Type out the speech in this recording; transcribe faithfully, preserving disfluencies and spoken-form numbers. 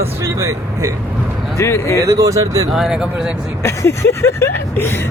Stream. ഏത് course എടുത്തത്? ആ, കമ്പ്യൂട്ടർ സയൻസ്.